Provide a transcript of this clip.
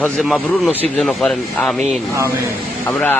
হজ্জে মাবরুর নসিব যেন করেন, আমিন। আমরা।